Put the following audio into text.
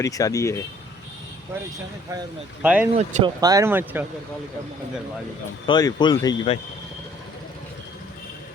પરીક્ષા દઈએ. પરીક્ષાની ફાયરમાં. ફાયરમાં જ છો, ફાયરમાં જ છો. નગરપાલિકામાં. સોરી, ભૂલ થઈ ગઈ ભાઈ.